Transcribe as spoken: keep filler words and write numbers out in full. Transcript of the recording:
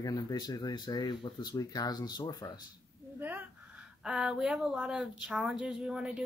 We're gonna basically say what this week has in store for us. Yeah. Uh, we have a lot of challenges we want to do.